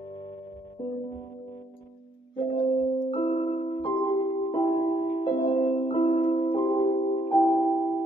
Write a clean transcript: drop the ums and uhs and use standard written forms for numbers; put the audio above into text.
(no speech)